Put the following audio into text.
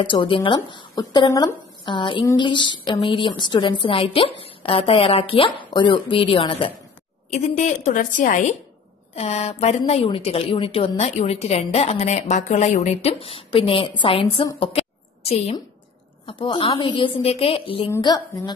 ചോദ്യങ്ങളും ഉത്തരങ്ങളും English medium സ്റ്റുഡൻസിനായിട്ട് തയ്യാറാക്കിയ ഒരു വീഡിയോ ആണിത്. ഇതിന്റെ തുടർച്ചയായി വരുന്ന യൂണിറ്റുകൾ, യൂണിറ്റ് 1, യൂണിറ്റ് 2, അങ്ങനെ ബാക്കിയുള്ള യൂണിറ്റും പിന്നെ സയൻസും ഒക്കെ ചെയ്യും. അപ്പോൾ ആ വീഡിയോസിന്റെയൊക്കെ ലിങ്ക് നിങ്ങൾ